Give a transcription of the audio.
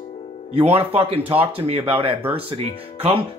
You want to fucking talk to me about adversity? Come.